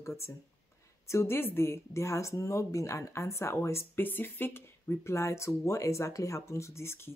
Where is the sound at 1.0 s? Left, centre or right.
Left.